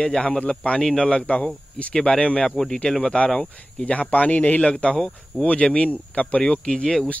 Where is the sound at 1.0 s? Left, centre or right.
Left.